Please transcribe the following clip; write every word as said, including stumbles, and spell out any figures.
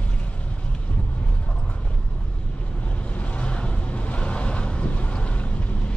(no speech)